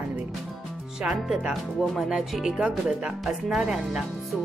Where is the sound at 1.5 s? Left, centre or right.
Centre.